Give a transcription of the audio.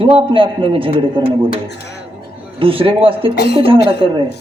क्यों अपने अपने में झगड़े करने बोले? दूसरे के वास्ते कोई को झगड़ा कर रहे हैं?